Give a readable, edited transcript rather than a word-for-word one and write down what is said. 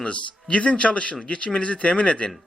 Gidin çalışın, geçiminizi temin edin.